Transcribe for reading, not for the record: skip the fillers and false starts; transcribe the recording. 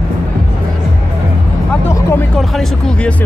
Ek dog Comic Con gaan nie so cool wees nie.